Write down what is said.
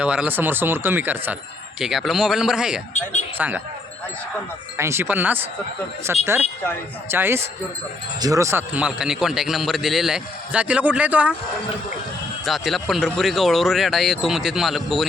व्यवहाराला समोर समोर कमी करचाल. ठीक आहे. आपला मोबाईल नंबर आहे का? सांगा. 8050704007. मालकांनी कॉन्टॅक्ट नंबर दिलेला आहे. जातीला कुठला येतो हा? जातीला पंढरपुरी गवळारू रेडा येतो. मग ते मालक बघून.